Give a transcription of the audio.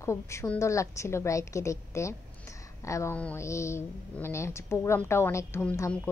খুব সুন্দর লাগছিল ব্রাইডকে দেখতে এবং এই মানে হচ্ছে প্রোগ্রামটাও অনেক ধুমধাম।